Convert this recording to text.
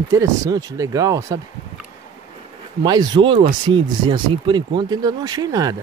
Interessante, legal, sabe? Mas ouro, assim, dizer assim, por enquanto ainda não achei nada.